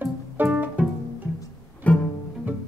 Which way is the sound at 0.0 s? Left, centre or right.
Right.